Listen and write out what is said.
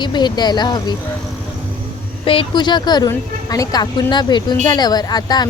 भेट द्यायला हवी. पेटपूजा करून आणि काकूंना भेटून झाल्यावर आता.